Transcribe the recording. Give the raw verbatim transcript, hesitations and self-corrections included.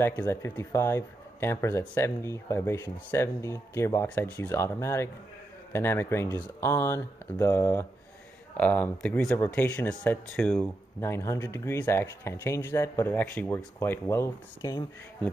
Is at fifty-five, dampers at seventy, vibration is seventy, gearbox I just use automatic, dynamic range is on, the um, degrees of rotation is set to nine hundred degrees. I actually can't change that, but it actually works quite well with this game.